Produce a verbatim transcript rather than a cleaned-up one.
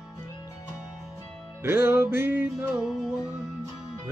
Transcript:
There'll be no one.